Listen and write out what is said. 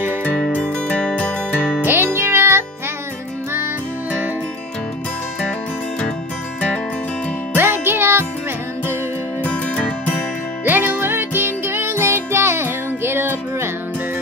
And you're a pal of mine. Well, get up around her. Let a working girl lay down. Get up around her.